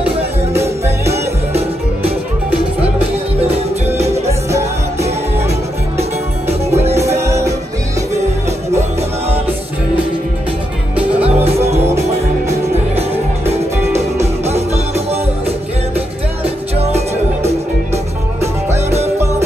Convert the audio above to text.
Rambling man, trying to be a living, doing the best I can. When it's time to leave it, looking on the street, I was on the man. My father was a gambler down in Georgia, wound up on.